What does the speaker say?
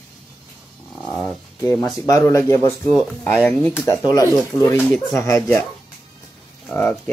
Okey, masih baru lagi ya bosku. Yang ini kita tolak 20 ringgit sahaja. Okey.